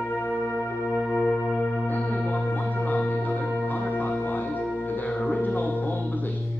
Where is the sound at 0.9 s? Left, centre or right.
Centre.